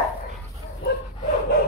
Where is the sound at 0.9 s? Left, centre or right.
Left.